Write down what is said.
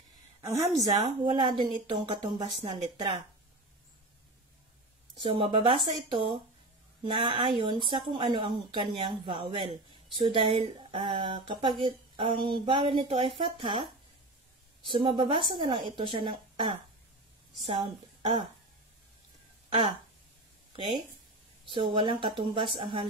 Ang hamza, wala din itong katumbas na letra. So, mababasa ito naaayon sa kung ano ang kanyang vowel. So, dahil kapag ang vowel nito ay fatha, so mababasa na lang ito siya ng a. Sound a. A. Okay? So, walang katumbas ang hamza.